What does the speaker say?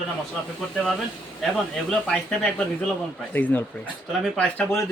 মশলা করতে পারবেন এবং এগুলো প্রাইস থাকবে একবার reasonable price. Reasonable price. তাহলে আমি প্রাইসটা বলে।